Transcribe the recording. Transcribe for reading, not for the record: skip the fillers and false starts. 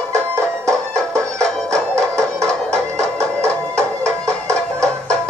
(no speech)